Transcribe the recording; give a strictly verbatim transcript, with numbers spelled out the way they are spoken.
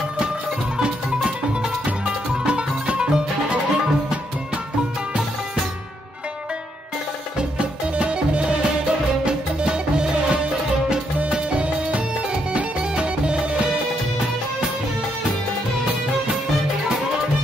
(no speech)